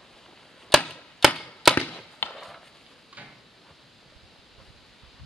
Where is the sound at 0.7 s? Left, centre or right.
Centre.